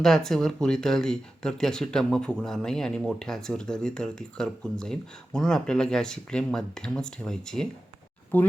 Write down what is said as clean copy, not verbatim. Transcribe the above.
आचेवर पुरी तळली तर ती अशी टम्म फुगणार नाही आणि मोठ्या आचेवर तळली तर ती करपून जाईल. म्हणून आपल्याला गॅसची फ्लेम मध्यमच ठेवायची आहे. पुरी.